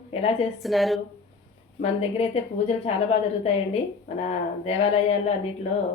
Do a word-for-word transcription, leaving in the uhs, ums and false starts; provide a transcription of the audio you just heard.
ఎలా చేస్తున్నారు? మన దగ్గర అయితే పూజలు చాలా బాగా జరుగుతాయండి. మన దేవాలయాల్లో అన్నింటిలో.